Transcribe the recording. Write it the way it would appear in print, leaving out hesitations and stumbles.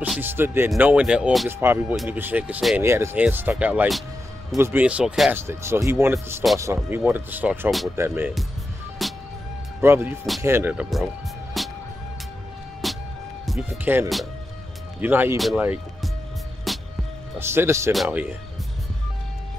He stood there knowing that August probably wouldn't even shake his hand. He had his hand stuck out like he was being sarcastic. So he wanted to start something. He wanted to start trouble with that man. Brother, you from Canada, bro. You from Canada. You're not even like a citizen out here.